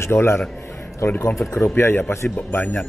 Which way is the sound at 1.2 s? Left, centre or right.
Left.